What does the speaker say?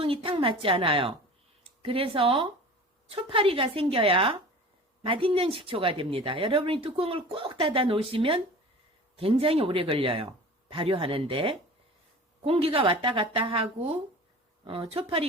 딱 맞지 않아요. 그래서 초파리가 생겨야 맛있는 식초가 됩니다. 여러분이 뚜껑을 꼭 닫아 놓으시면 굉장히 오래 걸려요. 발효하는데 공기가 왔다 갔다 하고 초파리.